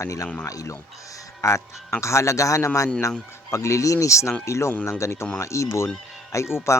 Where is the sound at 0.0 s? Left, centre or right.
Left.